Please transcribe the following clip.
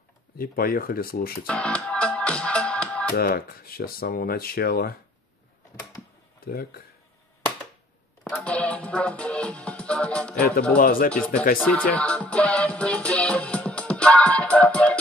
И поехали слушать. Так, сейчас с самого начала. Так. Это была запись на кассете.